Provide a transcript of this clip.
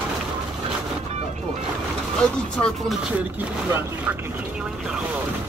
Ugly tarp on the chair to keep it dry. Thank you for continuing to hold.